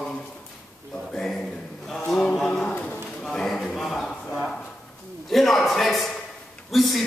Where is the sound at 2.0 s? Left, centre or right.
Centre.